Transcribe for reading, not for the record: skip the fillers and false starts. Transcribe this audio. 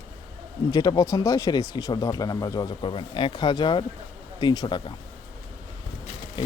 যেটা পছন্দ হয় সেটা screenshot hotline number যোগাযোগ করবেন। 1300 টাকা।